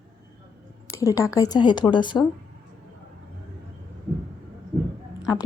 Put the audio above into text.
तेल टाकायचं आहे थोडंसं.